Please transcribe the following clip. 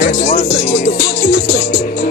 One. What the fuck you expect?